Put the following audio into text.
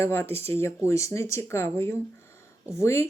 Здаватися якоюсь нецікавою, ви.